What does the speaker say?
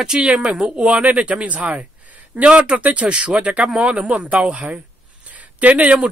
Chỉ yên mình muốn uo nênจะมี菜，nhớ cho tới chờ sủa cho các món nó muốn tàu hay, thế này có một.